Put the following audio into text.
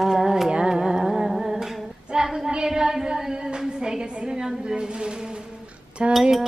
야. 작은 계란은 3개 쓰면 돼. 잘.